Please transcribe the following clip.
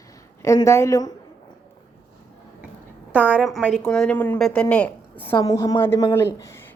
എന്തായാലും താരം മരിക്കുന്നതിന് മുൻപേ തന്നെ സമൂഹ മാധ്യമങ്ങളിൽ